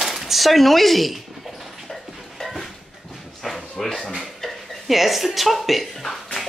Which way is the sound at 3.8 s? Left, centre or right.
Centre.